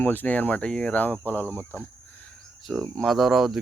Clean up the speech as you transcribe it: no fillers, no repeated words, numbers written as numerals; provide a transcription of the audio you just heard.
మొలిచినాయి అనమాట ఈ రామ పొలాలు మొత్తం. సో మాధవరావు.